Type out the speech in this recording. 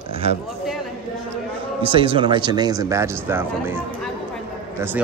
I have. You say you're going to write your names and badges down for me. That's the